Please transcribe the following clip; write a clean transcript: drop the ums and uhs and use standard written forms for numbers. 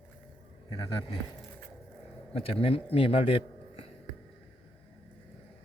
นี่นะครับนี่ มันจะไม่มีเมล็ด